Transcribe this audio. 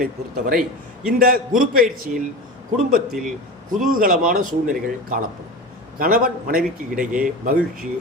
பொறுத்தவரை இந்த குரு பெயர்ச்சியில் குடும்பத்தில் குதூகலமான சூழ்நிலைகள் காணப்படும். கணவன் மனைவிக்கு இடையே மகிழ்ச்சி.